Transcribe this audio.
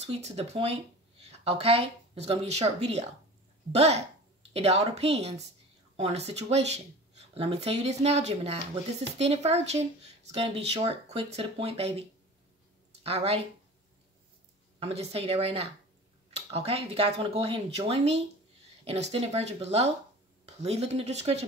Sweet to the point, okay? It's going to be a short video, but it all depends on the situation. Let me tell you this now, Gemini. With this extended version, it's going to be short, quick, to the point, baby. Alrighty? I'm going to just tell you that right now. Okay? If you guys want to go ahead and join me in extended version below, please look in the description.